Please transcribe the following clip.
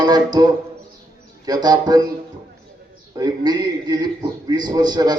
वाटतो की आता आपण, मी गेली 20 वर्ष.